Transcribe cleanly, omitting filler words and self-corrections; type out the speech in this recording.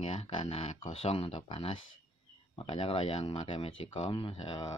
Ya, karena kosong atau panas. Makanya kalau yang pakai Magicom.